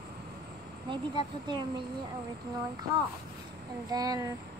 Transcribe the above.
Maybe that's what they were originally called. And then